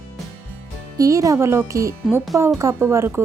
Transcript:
ఈ రవ్వలోకి 3/4 కప్పు వరకు